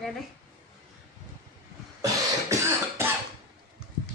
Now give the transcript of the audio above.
ได้ไหม